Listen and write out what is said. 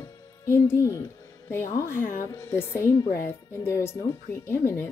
Indeed, they all have the same breath, and there is no preeminence.